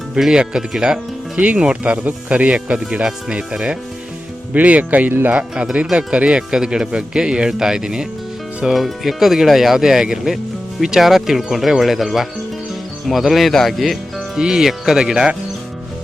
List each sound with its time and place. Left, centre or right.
0.2 s speech: centre
1.5 s speech: right
4.5 s speech: right
5.3 s speech: right
8.7 s speech: centre
14.3 s speech: centre